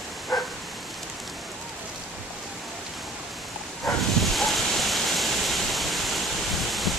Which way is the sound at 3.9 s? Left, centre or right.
Centre.